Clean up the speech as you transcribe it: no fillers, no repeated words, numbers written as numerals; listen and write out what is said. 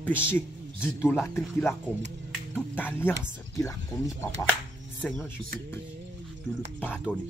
Péché d'idolâtrie qu'il a commis, toute alliance qu'il a commis, papa, Seigneur, je te prie de le pardonner.